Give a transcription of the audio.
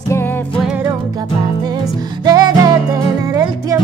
Que fueron capaces de detener el tiempo.